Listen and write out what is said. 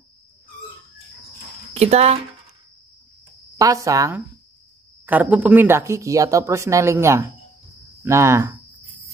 Kita pasang garpu pemindah gigi atau persnelingnya. Nah,